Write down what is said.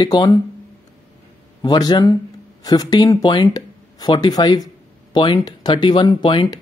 Silicon version 15.45.31.